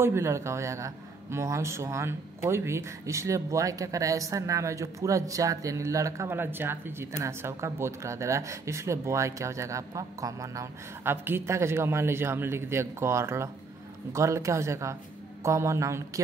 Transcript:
कोई भी लड़का हो जाएगा, मोहन सोहन कोई भी। इसलिए बॉय क्या कर रहा है, ऐसा नाम है जो पूरा जात यानी लड़का वाला जाति जितना सबका बोध करा दे रहा है, इसलिए बॉय क्या हो जाएगा आपका कॉमन नाउन। अब गीता की जगह मान लीजिए हमने लिख दिया गर्ल, गर्ल क्या हो जाएगा कॉमन नाउन।